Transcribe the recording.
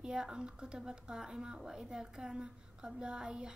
ياء كتبت قائمة، وإذا كان قبلها أي.